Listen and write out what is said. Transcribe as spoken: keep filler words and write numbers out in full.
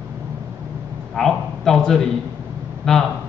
好，到这里，那。